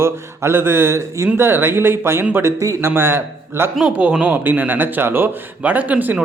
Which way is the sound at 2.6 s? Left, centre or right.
Right.